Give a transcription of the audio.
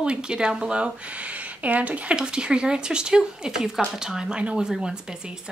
Link you down below. And yeah, I'd love to hear your answers too, if you've got the time. I know everyone's busy, so.